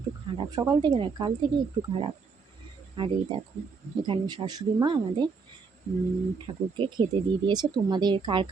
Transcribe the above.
একটু খারাপ, সকাল থেকে না, কাল থেকে একটু খারাপ। আর এই দেখো, এখানে শাশুড়ি মা আমাদের ঠাকুরকে খেতে দিয়ে দিয়েছে। তোমাদের কার।